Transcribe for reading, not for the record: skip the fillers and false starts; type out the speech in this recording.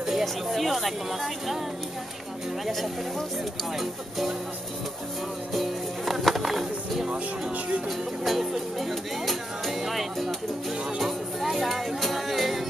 Ici, on a commencé lundi. Il y a Châtellerault aussi. Ouais. Ouais.